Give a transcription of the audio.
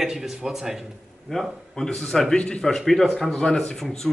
Negatives Vorzeichen. Ja, und es ist halt wichtig, weil später es kann so sein, dass die Funktion